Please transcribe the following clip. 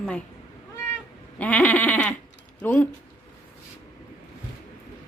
ำไม ลุง